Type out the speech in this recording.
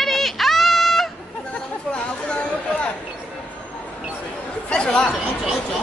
Ready 啊！出来啊！出来！出来！开始了。